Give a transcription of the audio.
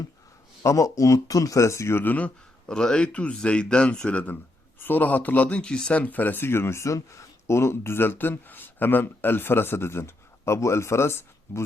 Ama unuttun feresi gördüğünü. Ra'eytu Zeyden söyledin. Sonra hatırladın ki sen feresi görmüşsün. Onu düzelttin. Hemen el ferese dedin. Abu el feres bu.